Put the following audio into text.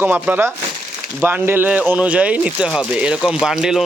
আপনারা বান্ডেলে অনুযায়ী নিতে হবে, এরকম বান্ডেল।